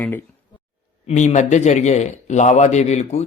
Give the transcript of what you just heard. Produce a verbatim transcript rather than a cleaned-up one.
మీ మధ్య జరిగే లావాదేవీలకు.